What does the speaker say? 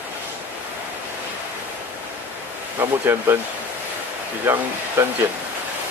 那目前即将登检。